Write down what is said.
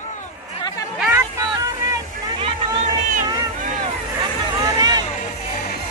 Nasa Lahat ng orange! Lahat ng orange! Lahat ng orange!